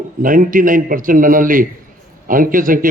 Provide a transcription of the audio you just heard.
99% ನನ್ನಲ್ಲಿ ಅಂಕೆ ಸಂಖ್ಯೆ.